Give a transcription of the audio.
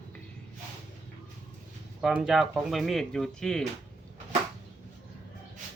ความยาวของใบมีดอยู่ที่